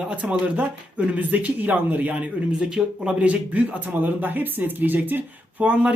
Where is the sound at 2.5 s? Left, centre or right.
Centre.